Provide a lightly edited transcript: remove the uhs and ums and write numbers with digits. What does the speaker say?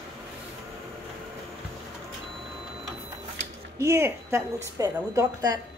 Yeah, that looks better. We got that.